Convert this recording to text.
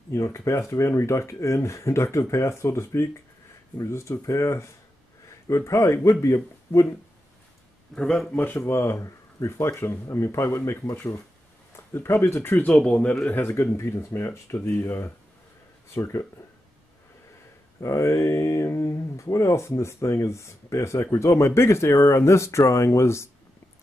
You know, capacitive and inductive path, so to speak, and resistive path. It would probably wouldn't prevent much of a reflection. I mean, probably wouldn't make much of. It probably is a true Zobel in that it has a good impedance match to the circuit. What else in this thing is bass backwards? Oh, my biggest error on this drawing was